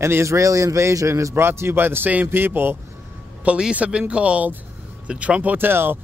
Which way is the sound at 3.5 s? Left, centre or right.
Centre.